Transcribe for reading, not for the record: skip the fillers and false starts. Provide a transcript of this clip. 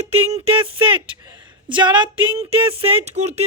তিনটে সেট, যারা তিনটে সেট কুর্তি।